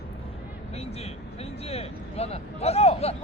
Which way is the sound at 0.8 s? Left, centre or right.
Left.